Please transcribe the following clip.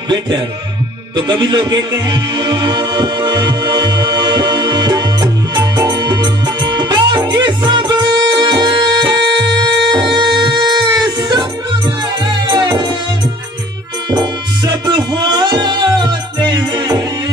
बैठे हैं। तो कवि लोग कहते हैं, बाकी सब सपने सब होते हैं।